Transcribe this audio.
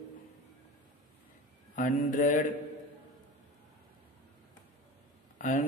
100. And.